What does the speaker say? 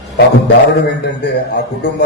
పాపం దారుణం ఏంటంటే ఆ కుటుంబ.